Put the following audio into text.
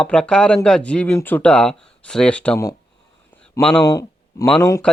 ప్రకారంగా జీవించుట శ్రేష్టము. మనం.